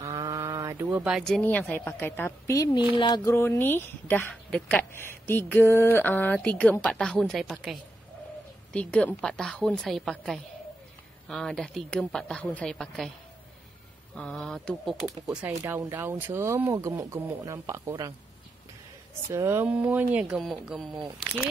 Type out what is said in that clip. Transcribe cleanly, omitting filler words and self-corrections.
Dua baja ni yang saya pakai. Tapi Milagro ni dah dekat 3-4 tahun saya pakai. 3-4 tahun saya pakai. Dah 3-4 tahun saya pakai. Tu pokok-pokok saya, daun-daun semua gemuk-gemuk, nampak korang. Semuanya gemuk-gemuk. Okey.